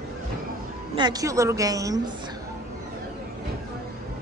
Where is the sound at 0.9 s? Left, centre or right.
Centre.